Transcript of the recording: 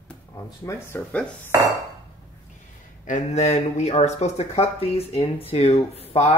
Onto my surface. And then we are supposed to cut these into 5.